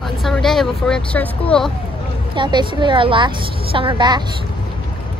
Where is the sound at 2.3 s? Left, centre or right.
Centre.